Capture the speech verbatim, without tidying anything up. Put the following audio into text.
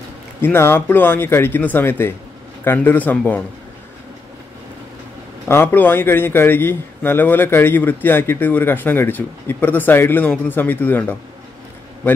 ഇന്ന് ആപ്പിൾ വാങ്ങി കഴിക്കുന്ന സമയത്തെ കണ്ടൊരു സംഭവമാണ്. ആപ്പിൾ വാങ്ങിക്കഴിഞ്ഞ് കഴുകി നല്ലപോലെ കഴുകി വൃത്തിയാക്കിയിട്ട് ഒരു കഷ്ണം കടിച്ചു. ഇപ്പുറത്തെ സൈഡിൽ നോക്കുന്ന സമയത്ത് ഇത് കണ്ടോ?